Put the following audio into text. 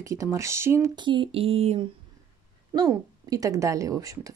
Какие-то морщинки и, ну, и так далее, в общем-то.